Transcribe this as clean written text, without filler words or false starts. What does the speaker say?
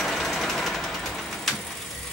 (no speech)